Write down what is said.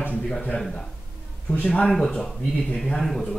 준비가 돼야 된다. 조심하는 거죠. 미리 대비하는 거죠.